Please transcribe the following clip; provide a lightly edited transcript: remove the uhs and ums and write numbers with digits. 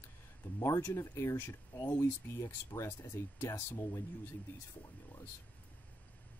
The margin of error should always be expressed as a decimal when using these formulas.